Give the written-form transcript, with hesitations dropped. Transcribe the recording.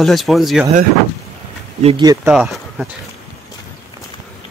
College पहुंच गया है। ये गेट।